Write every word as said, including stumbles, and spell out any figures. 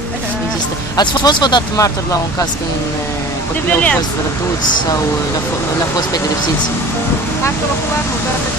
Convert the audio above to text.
Există. Ați fost vreodată martor la un caz când copiii au fost rătuți sau le-au fost pedepsiți? Martor ocular nu, doar.